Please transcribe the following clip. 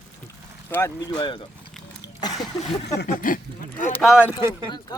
સ્વાદ બીજું આવ્યો તો. ખાવાની.